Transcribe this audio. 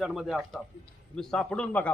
मध्ये असतात. तुम्ही सापडून बघा.